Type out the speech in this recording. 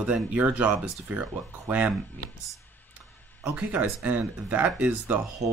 Then your job is to figure out what quam means. Okay, guys, and that is the whole